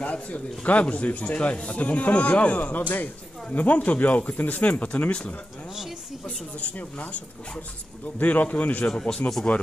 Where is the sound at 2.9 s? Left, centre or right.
Left.